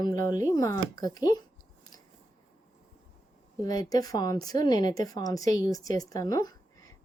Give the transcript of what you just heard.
Lovely మా అక్కకి. ఇవైతే ఫాన్స్, నేనైతే ఫాన్సే యూస్ చేస్తాను.